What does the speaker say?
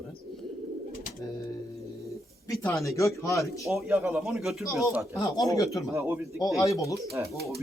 Bir tane gök hariç. O yakalama onu götürmüyor zaten. Ha, onu götürme. Ha, o bizlik değil. O ayıp olur. He, o.